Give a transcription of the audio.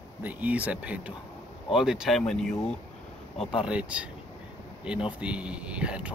There is a pedal all the time when you operate any of the.